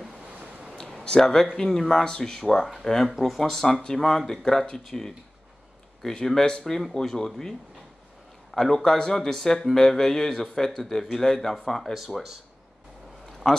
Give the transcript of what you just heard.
C'est avec une immense joie et un profond sentiment de gratitude que je m'exprime aujourd'hui à l'occasion de cette merveilleuse fête des villages d'enfants SOS. En